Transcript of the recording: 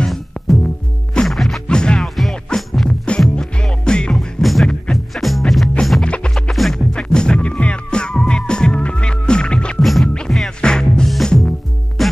More fatal. Second hand. Hands.